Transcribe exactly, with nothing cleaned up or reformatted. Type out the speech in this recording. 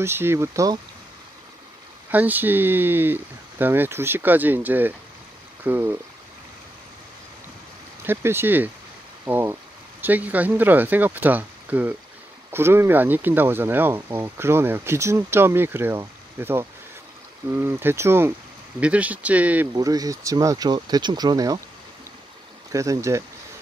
시부터 한 시, 그 다음에 두 시까지 이제 그 햇빛이 어, 쬐기가 힘들어요. 생각보다. 그 구름이 안 끼인다고 하잖아요. 어, 그러네요. 기준점이 그래요. 그래서 음, 대충 믿으실지 모르겠지만 그러, 대충 그러네요. 그래서 이제.